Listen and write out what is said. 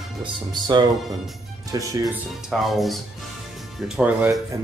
with some soap and tissues and towels, your toilet, and